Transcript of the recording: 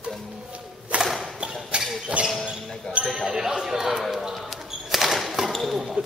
跟那个这条路叫做。